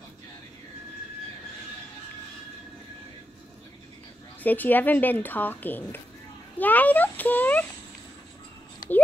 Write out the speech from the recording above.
Six, you haven't been talking. Yeah, I don't care. You